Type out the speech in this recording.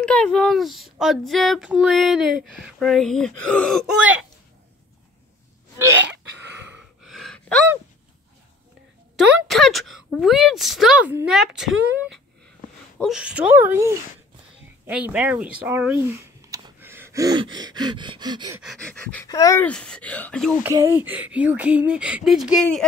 I found a dead planet right here. Don't touch weird stuff, Neptune. Oh, sorry. Hey, very sorry. Earth, are you okay? Are you okay, man? Did you get any